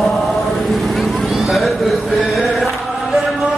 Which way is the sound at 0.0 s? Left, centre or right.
Centre.